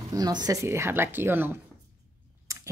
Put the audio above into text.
No sé si dejarla aquí o no.